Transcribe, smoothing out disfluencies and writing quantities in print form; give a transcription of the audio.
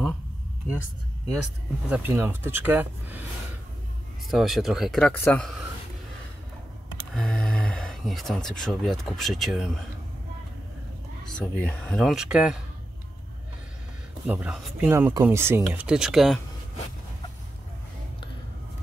Jest, jest. Zapinam wtyczkę. Stała się trochę kraksa. Niechcący przy obiadku przyciąłem sobie rączkę. Dobra, wpinamy komisyjnie wtyczkę.